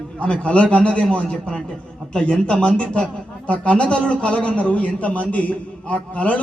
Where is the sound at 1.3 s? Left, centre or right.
Left.